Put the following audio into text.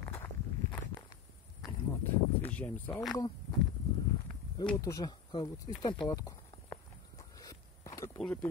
Вот, заезжаем за угол. И вот уже, вот, и ставим палатку. Так уже.